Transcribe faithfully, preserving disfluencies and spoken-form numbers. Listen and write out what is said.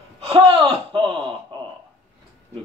Ha ha ha.